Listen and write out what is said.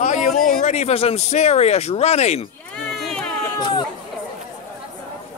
Are you all ready for some serious running? Yeah.